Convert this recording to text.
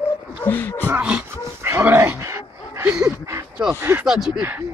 Dobre. Čo, stačí.